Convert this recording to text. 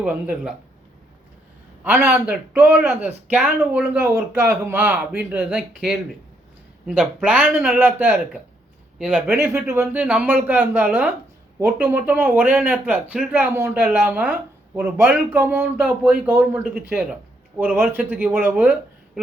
வந்துடலாம். ஆனால் அந்த டோல், அந்த ஸ்கேனு ஒழுங்காக ஒர்க் ஆகுமா அப்படின்றது தான் கேள்வி. இந்த பிளானு நல்லா தான் இருக்குது. இதில் பெனிஃபிட் வந்து நம்மளுக்காக இருந்தாலும் ஒட்டு மொத்தமாக ஒரே நேரத்தில் சில்லற அமௌண்ட்டாக இல்லாமல் ஒரு பல்க் அமௌண்ட்டாக போய் கவர்மெண்ட்டுக்கு சேரும். ஒரு வருஷத்துக்கு இவ்வளவு.